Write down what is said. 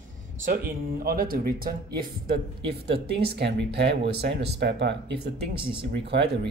So in order to return, if the things can repair, we'll send the spare part. If the things is required to